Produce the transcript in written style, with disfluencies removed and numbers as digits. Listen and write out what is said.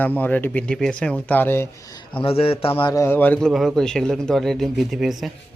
Already বৃদ্ধি পেয়েছে এবং তারে আমরা যে তামার ওয়্যারগুলো ব্যবহার করি সেগুলো কিন্তু অলরেডি বৃদ্ধি পেয়েছে।